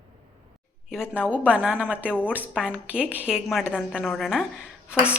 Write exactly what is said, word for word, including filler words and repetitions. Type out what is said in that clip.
ಇವತ್ತು ನಾವು ಬನಾನ ಮತ್ತು oats PAN cake ಹೇಗೆ ಮಾಡೋದಂತ ನೋಡೋಣ. ಫಸ್ಟ್.